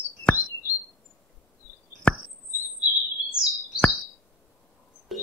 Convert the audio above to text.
(no speech)